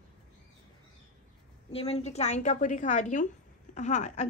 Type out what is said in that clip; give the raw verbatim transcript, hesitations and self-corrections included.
ये मैंने अपने क्लाइंट का आपको दिखा रही हूँ। हाँ।